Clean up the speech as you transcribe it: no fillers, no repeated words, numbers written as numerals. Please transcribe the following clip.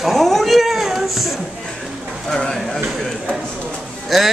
Oh, yes! All right, that was good.